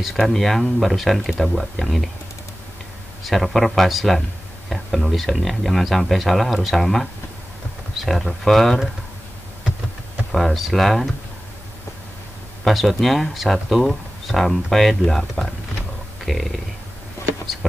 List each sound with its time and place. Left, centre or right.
0.0 s speech: centre
3.3 s speech: centre
10.3 s speech: centre
12.6 s speech: centre